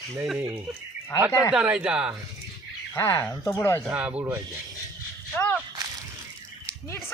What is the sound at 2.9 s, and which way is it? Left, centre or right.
Speech, left.